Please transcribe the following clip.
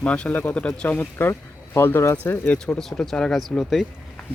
মাশাআল্লাহ কতটা চমৎকার ফল ধরা আছে এই ছোট ছোট চারা গাছগুলোতেই।